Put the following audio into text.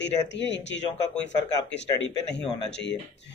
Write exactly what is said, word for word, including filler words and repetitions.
रहती है। इन चीज़ों का कोई फ़र्क आपकी स्टडी पे नहीं होना चाहिए।